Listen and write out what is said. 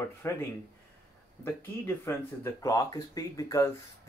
Threading. The key difference is the clock speed, because